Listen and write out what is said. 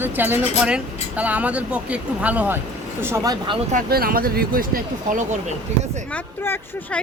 চ্যানেলও করেন, তাহলে আমাদের পক্ষে একটু ভালো হয়। তো সবাই ভালো থাকবেন, আমাদের রিকোয়েস্টটা একটু ফলো করবেন, ঠিক আছে? মাত্র 160।